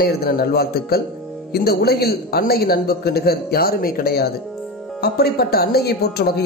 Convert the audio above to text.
அன்னையர் தின நல்வாழ்த்துக்கள். இந்த உலகில் அன்னையின் அன்புக்கு நிகர் யாருமே கிடையாது. அப்படிப்பட்ட அன்னையை போற்றும் வகையில்.